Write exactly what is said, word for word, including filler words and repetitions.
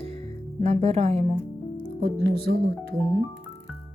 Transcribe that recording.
Набираємо одну золоту.